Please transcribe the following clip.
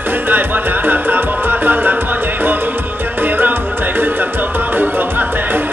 ได้บ่หนาหน้าตาบ่พาดบ้านหลังบ่ใหญ่บ่มีอีหยังให้เราใจคือจับเจ้ามาหูเข้ามาแต่ง